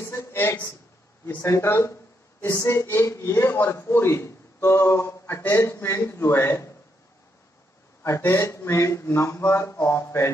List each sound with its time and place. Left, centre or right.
0.0 s a sound: left
1.4 s speech: left
8.3 s speech: left